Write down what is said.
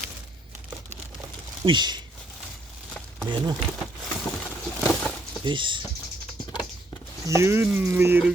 Uy! May ano. Guys. Yun, may ano.